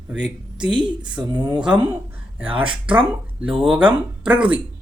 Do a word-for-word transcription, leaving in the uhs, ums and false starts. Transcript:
വ്യക്തി, സമൂഹം, രാഷ്ട്രം, ലോകം, പ്രകൃതി.